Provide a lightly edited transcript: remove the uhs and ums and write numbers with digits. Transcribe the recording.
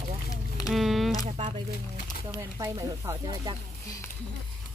ป้าไปเบิ่งก็แม่นไฟใหม่เขาจะจัก